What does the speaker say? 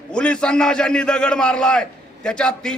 पोलिसांना ज्यांनी दगड मारलाय त्याच्या 3